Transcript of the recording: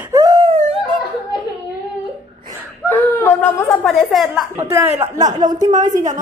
Volvamos a aparecerla. Otra vez, la última vez y ya no.